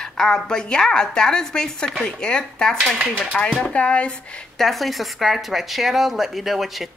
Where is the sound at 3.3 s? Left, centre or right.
Left.